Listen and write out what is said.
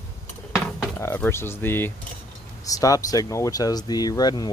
Versus the stop signal, which has the red and